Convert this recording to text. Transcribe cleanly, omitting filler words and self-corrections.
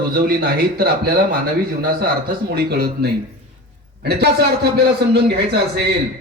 रुजवली नाही तर आपल्याला मानवी जीवनाचा अर्थच मुळी कळत नाही. आणि त्याचा अर्थ आपल्याला समजून घ्यायचा असेल.